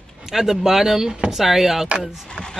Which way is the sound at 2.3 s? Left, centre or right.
Centre.